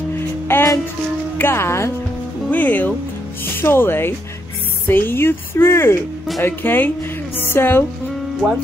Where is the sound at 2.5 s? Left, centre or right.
Left.